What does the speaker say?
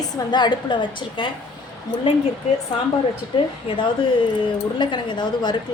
Rice வந்து அடுப்பில் வச்சுருக்கேன். முள்ளங்கி இருக்குது, சாம்பார் வச்சுட்டு ஏதாவது உருளைக்கிழங்கு ஏதாவது வறுக்கலாம்.